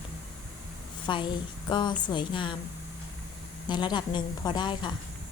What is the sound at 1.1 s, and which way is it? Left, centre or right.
A woman's voice, centre.